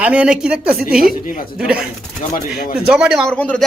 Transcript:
আমি এনে কি দেখতেছি দেখি? ডিম আছে, দুইটা জমা ডিম, জমা ডিম। জমা ডিম আমার বন্ধুরা।